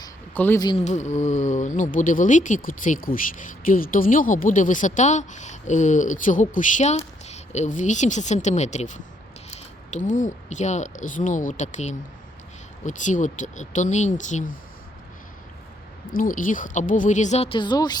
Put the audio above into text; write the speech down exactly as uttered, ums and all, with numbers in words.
Коли він е, ну, буде великий ку- цей кущ, то- то в нього буде висота е, цього куща е, вісімдесят сантиметрів. Тому я знову таки оці от тоненькі, ну, їх або вирізати зовсім.